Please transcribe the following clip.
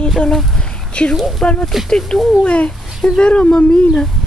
Ci rubano tutte e due, è vero mammina?